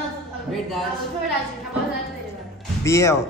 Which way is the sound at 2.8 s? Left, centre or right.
Centre.